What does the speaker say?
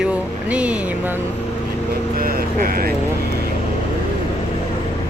นี่เมือง เบอร์เกอร์ โอ้โห